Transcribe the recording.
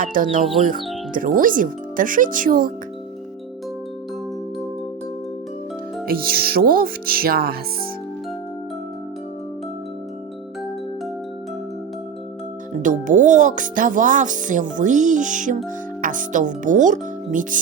Нових друзів пташечок. Йшов час. Дубок ставав все вищим, а стовбур міцнішим.